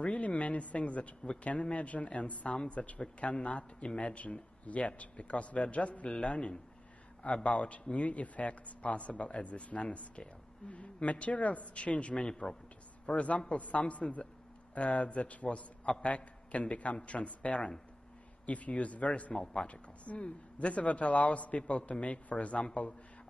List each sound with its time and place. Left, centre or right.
0.0 s a man's voice: left
2.4 s a man's voice: left
6.0 s a man's voice: left
19.3 s a man's voice: left
19.6 s a man's voice: left